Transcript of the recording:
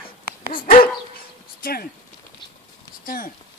Stand. Stand. Stand.